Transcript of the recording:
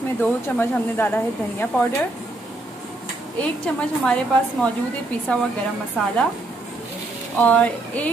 में 2 चम्मच हमने डाला है धनिया पाउडर, 1 चम्मच हमारे पास मौजूद है पिसा हुआ गरम मसाला और 1